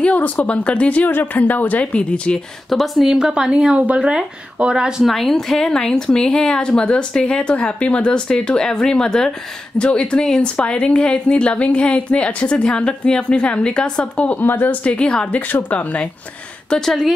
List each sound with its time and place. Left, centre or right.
0.0 s a woman's voice: left
2.7 s a woman's voice: centre
5.0 s a woman's voice: centre
14.4 s a woman's voice: left
15.4 s a woman's voice: left
16.8 s a woman's voice: centre